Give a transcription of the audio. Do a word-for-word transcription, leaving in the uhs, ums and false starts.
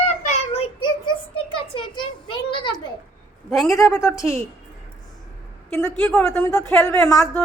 ঠিক আছে, এটা ভেঙে যাবে। ভেঙে যাবে তো ঠিক, কিন্তু কি করবে, তুমি তো খেলবে, মাছ ধর।